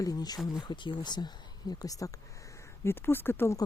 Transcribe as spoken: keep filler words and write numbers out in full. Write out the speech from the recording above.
Нічого не хотілося. Якось так відпустки толком.